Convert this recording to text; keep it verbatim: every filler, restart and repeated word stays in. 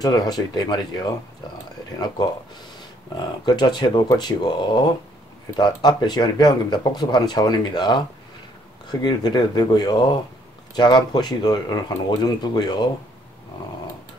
조절할 수 있다 이 말이죠. 자, 이렇게 해놓고 어, 글자체도 고치고, 일단 앞에 시간에 배운 겁니다. 복습하는 차원입니다. 크기를 그대로 두고요. 작은 표시도 한 오 점 두고요. 어,